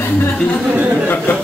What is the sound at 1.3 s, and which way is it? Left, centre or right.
Speech, left.